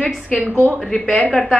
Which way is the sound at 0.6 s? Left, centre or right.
Centre.